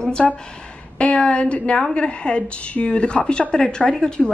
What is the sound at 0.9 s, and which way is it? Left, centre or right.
A woman's voice, left.